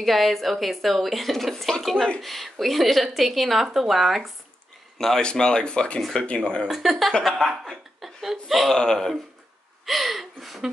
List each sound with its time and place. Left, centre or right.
0.0 s a woman's voice: centre
6.7 s a woman's voice: centre
8.7 s speech: centre
9.8 s a woman's voice: centre